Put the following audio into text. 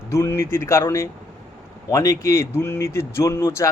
দুর্নীতির কারণে, অনেকে দুর্নীতির জন্য।